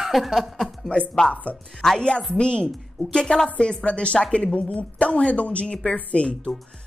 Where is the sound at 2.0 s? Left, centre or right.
Left.